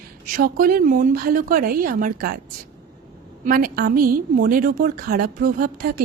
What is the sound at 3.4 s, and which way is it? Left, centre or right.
A woman's voice, right.